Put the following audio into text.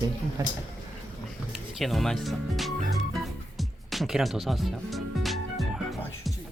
식혜 너무 맛있어. 계란 더 사왔어요?